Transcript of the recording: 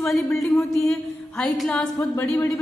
वाली बिल्डिंग होती है, हाई क्लास, बहुत बड़ी बड़ी।